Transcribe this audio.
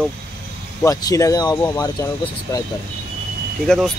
को अच्छी लगे और वो हमारे चैनल को सब्सक्राइब करें। ठीक है दोस्तों।